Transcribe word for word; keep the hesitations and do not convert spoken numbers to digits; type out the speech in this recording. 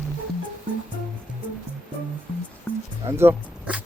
앉아.